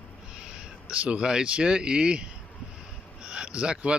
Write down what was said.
Słuchajcie, i zakład.